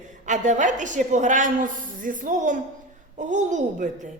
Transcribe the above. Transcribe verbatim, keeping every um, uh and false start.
А давайте ще пограємо зі словом голубити.